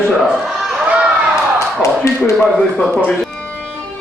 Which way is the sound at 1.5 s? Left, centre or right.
Left.